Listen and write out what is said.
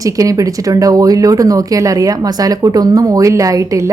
ചിക്കനിൽ പിടിച്ചിട്ടുണ്ട്. ഓയിലിലോട്ട് നോക്കിയാൽ അറിയാം മസാലക്കൂട്ടൊന്നും ഓയിലായിട്ടില്ല.